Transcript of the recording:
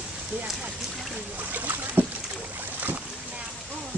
Đi ăn là trước nó đi.